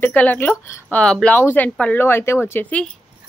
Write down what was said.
కలర్లో blouse and పళ్ళు అయితే వచ్చేసి.